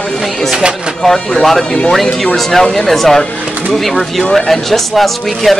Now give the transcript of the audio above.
With me is Kevin McCarthy. A lot of you morning viewers know him as our movie reviewer, and just last week, Kevin,